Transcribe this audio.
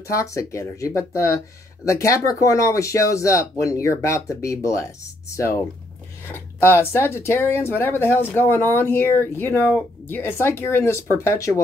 Toxic energy, but the Capricorn always shows up when you're about to be blessed. So, Sagittarians, whatever the hell's going on here, you know, it's like you're in this perpetual